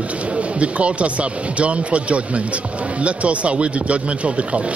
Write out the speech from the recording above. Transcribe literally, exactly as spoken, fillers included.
The court has adjourned for judgment. Let us await the judgment of the court.